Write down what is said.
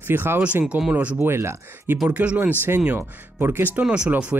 Fijaos en cómo los vuela. ¿Y por qué os lo enseño? Porque esto no solo fue